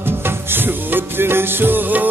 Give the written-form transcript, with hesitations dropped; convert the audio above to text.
सोचण।